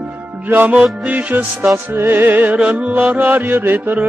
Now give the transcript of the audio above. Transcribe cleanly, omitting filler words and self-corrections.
Già m' 'o dice stasera l'orario d' 'e 3.